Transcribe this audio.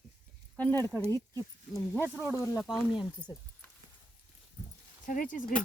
कन्नडकडे इतकी म्हणजे ह्याच रोडवरला पाहुणे आमची सगळी, सगळ्याचीच घरी.